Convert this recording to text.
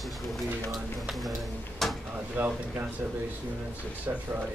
Will be on implementing, developing concept-based units, et cetera.